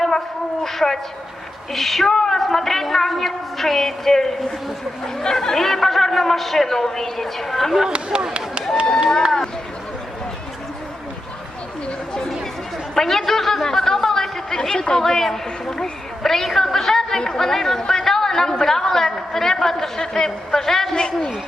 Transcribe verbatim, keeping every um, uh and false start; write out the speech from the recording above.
Слушать, еще смотреть на огнетушитель и пожарную машину увидеть. Мені дуже сподобалося тоді, коли приїхали пожежники, вони розповідали нам правила, як треба тушити пожежі.